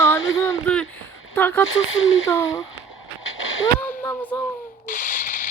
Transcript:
안에 사람들 다 갇혔습니다. 아, 나 무서워.